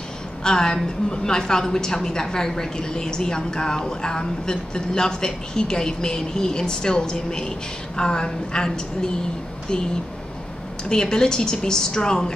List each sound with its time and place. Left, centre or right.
0.4 s a woman's voice: centre
10.9 s a woman's voice: centre